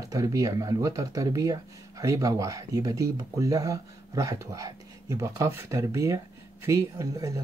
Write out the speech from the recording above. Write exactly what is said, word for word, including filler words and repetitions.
تربيع مع الوتر تربيع هيبقى واحد، يبقى دي كلها راحت واحد، يبقى قاف تربيع في.